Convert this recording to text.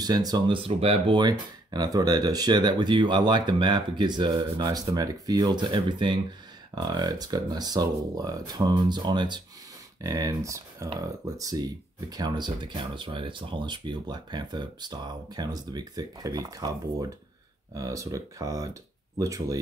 Cents on this little bad boy, and I thought I'd share that with you. I like the map. It gives a nice thematic feel to everything. It's got nice subtle tones on it. And let's see, the counters are the counters, right? It's the Hollandspiele Black Panther style. Counters, the big, thick, heavy cardboard sort of card, literally.